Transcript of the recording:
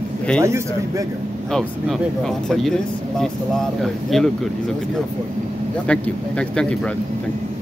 Pain? I used to be bigger. I used to be bigger. I took this and lost a lot of weight. You look good. You look good now. For you. Yep. Thank you. Thank you, brother. Thank you.